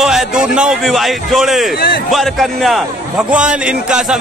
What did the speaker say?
है दूर नव विवाहित जोड़े वर कन्या, भगवान इनका सब।